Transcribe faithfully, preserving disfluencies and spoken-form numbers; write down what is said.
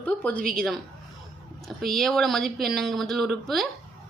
பொது விகிதம். அப்போ ஏவோட மதிப்பு என்னங்க? முதல் உறுப்பு.